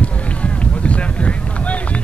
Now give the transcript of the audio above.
What'd you say?